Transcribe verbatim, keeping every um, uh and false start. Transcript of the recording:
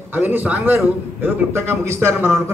అవన్నీ స్వామివారు ఏదో క్లుప్తంగా ముగిస్తారని మనం అనుకున్నాం.